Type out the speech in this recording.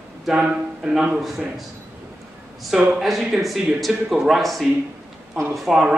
done a number of things. So as you can see, your typical rice seed on the far